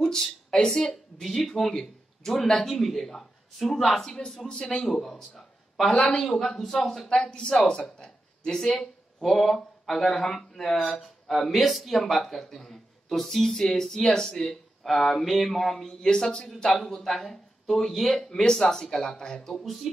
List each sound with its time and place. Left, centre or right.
0.0 s a sound: centre
1.2 s a man's voice: centre
7.1 s speech: centre
19.6 s speech: centre